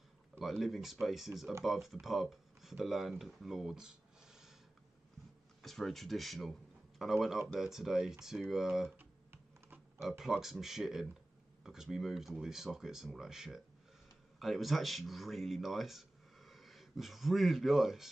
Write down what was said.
Like living spaces above the pub for the landlords. It's very traditional. And I went up there today to plug some shit in because we moved all these sockets and all that shit. And it was actually really nice. It was really nice.